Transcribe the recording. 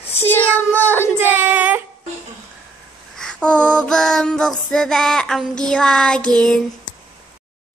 시험 문제. 5분 복습에 암기 확인.